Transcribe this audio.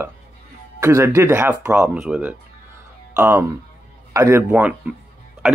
Because I did have problems with it. I did want.